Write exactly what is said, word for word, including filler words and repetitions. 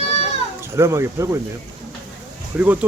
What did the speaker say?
저렴하게 팔고 있네요. 그리고 또.